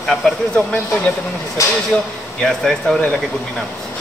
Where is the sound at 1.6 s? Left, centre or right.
Left.